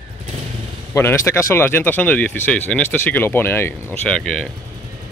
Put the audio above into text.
Bueno, en este caso las llantas son de 16, en este sí que lo pone ahí, o sea que.